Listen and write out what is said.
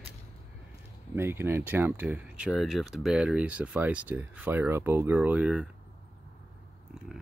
Making an attempt to charge up the battery, suffice to fire up old girl here.